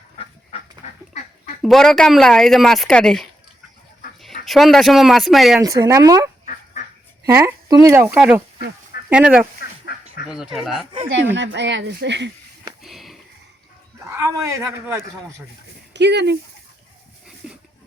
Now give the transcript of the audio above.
বড় কামলা এই যে মাছ কাটে, সন্ধ্যার সময় মাছ মারি আনছে না আম্মু? হ্যাঁ, তুমি যাও কাটো, এনে যাও। বোঝো ঠেলা। আমার এই থাকলে তো সমস্যা কি? কি জানি।